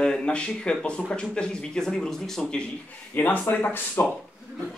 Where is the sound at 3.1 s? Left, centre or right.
Left.